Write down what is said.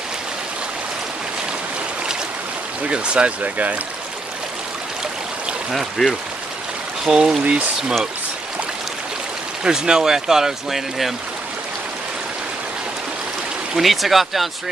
Look at the size of that guy. That's beautiful. Holy smokes. There's no way I thought I was landing him. When he took off downstream,